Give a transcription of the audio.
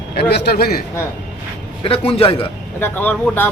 অ্যাডভেস্টার ভেঙে? হ্যাঁ। এটা কোন জায়গা? এটা কামারপুকুর।